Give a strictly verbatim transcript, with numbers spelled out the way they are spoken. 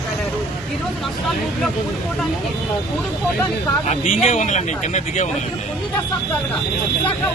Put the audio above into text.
మాట్లాడారు. ఈ రోజు నష్టాల ఊబిలో కూరుకోవడానికి కూరుకోవడానికి కాదు. దిగే ఉందండి, కింద దిగే ఉందండి. కొన్ని దశాబ్దాలుగా విశాఖ.